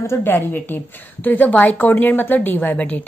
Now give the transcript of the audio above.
मतलब डेरिवेटिव, तो इसे वाई कोऑर्डिनेट मतलब dy by dt।